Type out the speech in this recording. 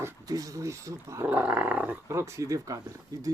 Ти злий собака. Роксі, йди в кадр. Іди.